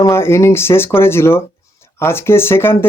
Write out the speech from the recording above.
Innings শেষ করেছিল, আজকে সেখান থেকে।